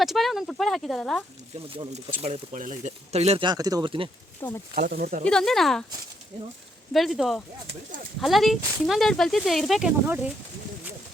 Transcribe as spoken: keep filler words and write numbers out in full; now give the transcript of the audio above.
ಪಚ್ಚಬಾಳೆ ಒಂದೊಂದು ಪುಟ್ಬಾಳೆ ಹಾಕಿದಾರಲ್ಲ. ಮಧ್ಯೆ ಮಧ್ಯೆ ಒಂದೊಂದು ಪಚ್ಚಬಾಳೆ ಪುಟ್ಬಾಳೆ ಎಲ್ಲ ಇದೆ. ತಗೋ, ಇಲ್ಲೇ ಇರ್ತೀಯಾ? ಕತ್ತಿ ತಗೊಬರ್ತೀನಿ. ತೊಗೊಂಬನ್ನಿ. ಕಾಲ ನೋಡ್ತಾ ಇರು. ಇದೊಂದೇನಾ ಏನು? ಬೆಳೆದಿದ್ದು? ಅಲ್ಲ ರೀ, ಇನ್ನೊಂದೆರಡು ಬಲ್ತಿದ್ದೆ ಇರ್ಬೇಕೇನೋ ನೋಡ್ರಿ.